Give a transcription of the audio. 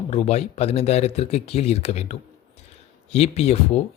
ரூபாய் 15,000த்திற்கு கீழ் இருக்க வேண்டும். இபிஎஃப்ஓ.